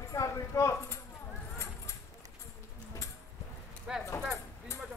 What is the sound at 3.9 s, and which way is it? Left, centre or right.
Clip-clop, centre.